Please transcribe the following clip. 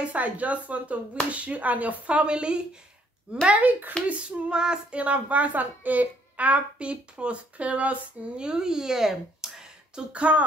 I just want to wish you and your family Merry Christmas in advance and a happy, prosperous New Year to come.